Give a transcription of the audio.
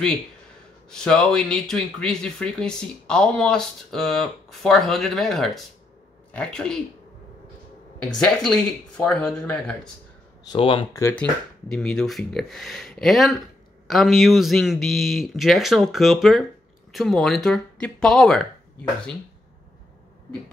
So we need to increase the frequency almost 400 megahertz. Actually, exactly 400 megahertz. So I'm cutting the middle finger. And I'm using the directional coupler to monitor the power using the